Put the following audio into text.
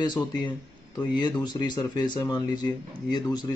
होती है। तो ये दूसरी सरफेस है, मान लीजिए ये दूसरी।